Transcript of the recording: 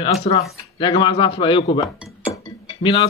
أسرع؟ لا يا جماعة، عايز اعرف رأيكم بقى، مين.